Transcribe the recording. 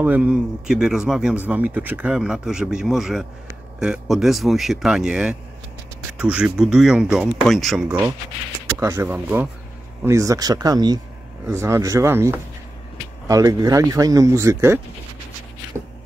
Kiedy rozmawiam z wami, to czekałem na to, że być może odezwą się tanie, którzy budują dom, kończą go. Pokażę wam go. On jest za krzakami, za drzewami, ale grali fajną muzykę.